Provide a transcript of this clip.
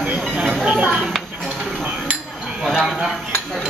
ถั่วดำครับ